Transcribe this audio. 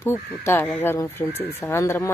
பூ பூத்தா அழகாக இருக்கும் ஃப்ரெண்ட்ஸ். இது சாயந்தரமாக.